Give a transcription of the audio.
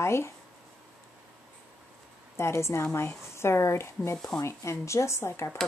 That is now my third midpoint, and just like our